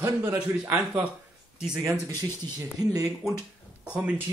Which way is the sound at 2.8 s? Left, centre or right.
Right.